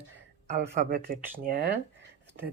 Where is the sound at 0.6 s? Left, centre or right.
Right.